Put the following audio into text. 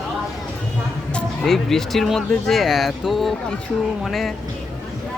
এই বৃষ্টির মধ্যে যে এত কিছু মানে।